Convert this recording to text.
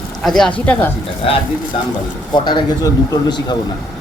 আজকে 80 টাকা? 80 টাকা। আজকে কি দাম ভালো? কটা রেখেছো? দুটোর বেশি খাবো না।